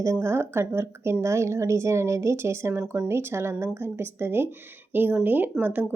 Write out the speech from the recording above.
విధంగా cut work కింద ఇలా డిజైన్ అనేది చేసామనుకోండి, చాలా అందంగా కనిపిస్తుంది. ఇదిగోండి, మొత్తం.